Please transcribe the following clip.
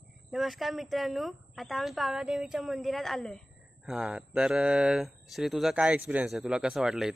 नमस्कार मित्रांनो, आता आम्ही पावरादेवीच्या मंदिरात आलोय. हां, तर श्री, तुझा काय एक्सपिरियन्स आहे? तुला कसं वाटलं इथे?